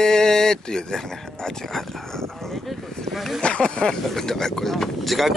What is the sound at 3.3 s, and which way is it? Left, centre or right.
Speech, left.